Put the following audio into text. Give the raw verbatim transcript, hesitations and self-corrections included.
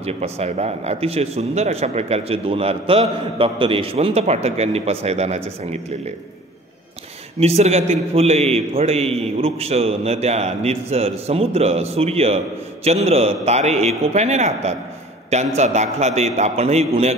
म्हणजे पसायदान. अतिशय सुंदर अशा प्रकारचे दोन अर्थ डॉक्टर यशवंत पाठक यांनी पसायदानाचे सांगितलेले. निसर्गातील फुले, फळे, वृक्ष, नद्या, निर्झर, समुद्र, सूर्य, चंद्र, तारे एकोप्याने राहतात. त्यांचा दाखला देत आपणही गुण्या.